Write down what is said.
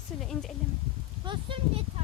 Fasulye ince elleme. Fasulye.